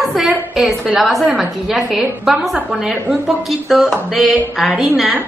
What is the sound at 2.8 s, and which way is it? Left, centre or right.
Speech, centre.